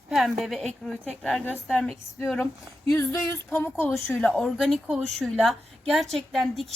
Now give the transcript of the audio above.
Pembe ve ekruyu tekrar göstermek istiyorum. %100 pamuk oluşuyla, organik oluşuyla gerçekten dikiş.